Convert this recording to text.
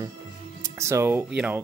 So, you know,